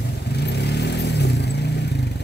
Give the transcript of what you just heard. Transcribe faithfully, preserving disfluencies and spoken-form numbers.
(no speech)